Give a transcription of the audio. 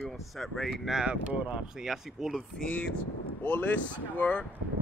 We on set right now, bro. What I'm saying? Y'all see all the fiends, all this work.